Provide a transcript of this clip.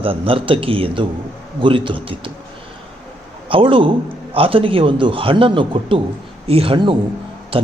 ನರ್ತಕಿ ಎಂದು ಗುರಿತು ಹತ್ತಿತ್ತು. ಅವಳು ಆತನಿಗೆ ಒಂದು ಹಣ್ಣನ್ನು ಕೊಟ್ಟು, ಈ ಹಣ್ಣು.